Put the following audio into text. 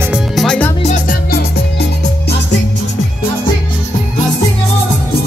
Bailando y gozando. Así, así, así, mi amor.